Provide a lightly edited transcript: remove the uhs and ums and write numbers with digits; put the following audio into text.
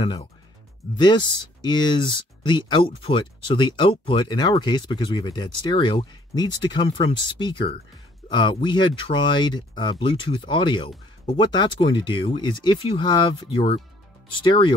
No. This is the output. So the output, in our case, because we have a dead stereo, needs to come from speaker. We had tried Bluetooth audio, but what that's going to do is if you have your stereo